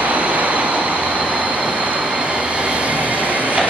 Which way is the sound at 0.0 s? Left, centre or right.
Right.